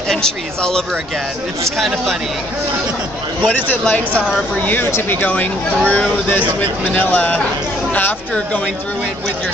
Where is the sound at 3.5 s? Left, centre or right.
Centre.